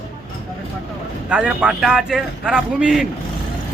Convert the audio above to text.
তাদের পাট্টা আছে, তারা ভূমিহীন।